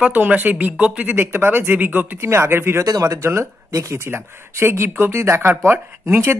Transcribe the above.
তোমরা সেই বিজ্ঞপ্তিটি দেখতে পাবে, যে বিজ্ঞপ্তিটি আমি আগের ভিডিওতে তোমাদের জন্য দেখিয়েছিলাম। সেই বিজ্ঞপ্তি দেখার পর নিচের